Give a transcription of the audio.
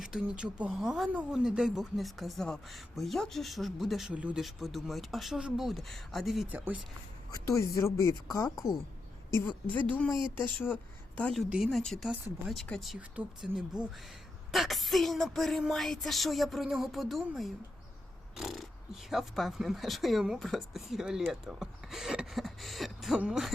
Ніхто нічого поганого, не дай Бог, не сказав. Бо як же, що ж буде, що люди ж подумають, а що ж буде? А дивіться, ось хтось зробив каку, і ви думаєте, що та людина, чи та собачка, чи хто б це не був, так сильно переймається, що я про нього подумаю? Я впевнена, що йому просто фіолетово. Тому.